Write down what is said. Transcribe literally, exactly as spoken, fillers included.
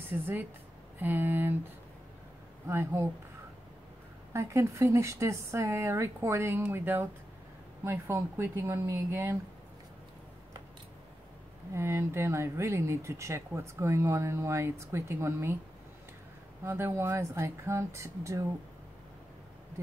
This is it, and I hope I can finish this uh, recording without my phone quitting on me again. And then I really need to check what's going on and why it's quitting on me. Otherwise I can't do.